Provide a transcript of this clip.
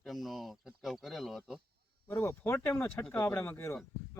તેમનો છંટકાવ કરેલો હતો. બરોબર, ફોર્ટેમનો છંટકાવ આપણે આમાં કર્યો.